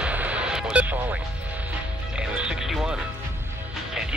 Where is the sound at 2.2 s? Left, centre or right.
Centre.